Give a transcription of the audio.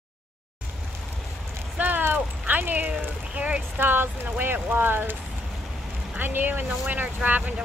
So I knew Harry Styles and the way it was. I knew in the winter driving to